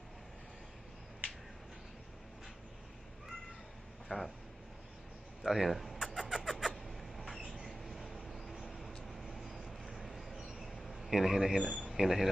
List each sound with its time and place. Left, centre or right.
4.1 s speech: left
5.4 s speech: centre
6.1 s vehicle: centre
6.9 s a sound: centre
7.9 s vehicle: centre
10.0 s mouse: centre
11.8 s speech: centre